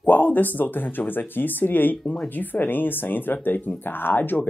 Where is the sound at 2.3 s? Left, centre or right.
Left.